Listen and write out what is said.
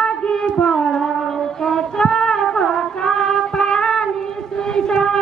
अघि बढाउँछ। कपाली।